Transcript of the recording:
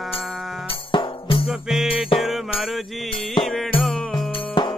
दुःख पेटेरो मारो जीवेडो।